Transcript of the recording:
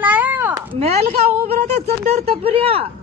आयो। मेल का ऊपरे तो चद्दर तपरिया।